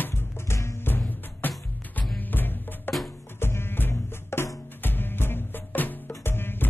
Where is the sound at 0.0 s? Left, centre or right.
Left.